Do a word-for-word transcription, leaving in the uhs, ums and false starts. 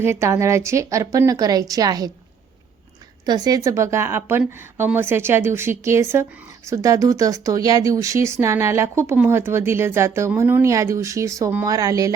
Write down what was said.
हे तांदळाचे अर्पण करायचे आहेत. तसेच बघा, आपण अमावस्येच्या दिवशी केस सुद्धा धुत असतो. या दिवशी स्नानाला खूप महत्त्व दिलं जातं, म्हणून या दिवशी सोमवार आलेला.